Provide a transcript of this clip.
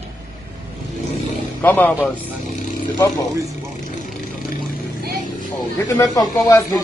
Comment, boss? C'est pas bon. Oui, c'est bon. Oh, je te mets pas encore.